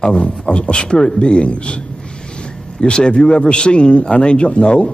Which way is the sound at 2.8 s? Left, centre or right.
Left.